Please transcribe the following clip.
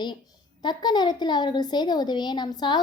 தக்க நேரத்தில் அவர்கள் செய்த உதவியை நாம்.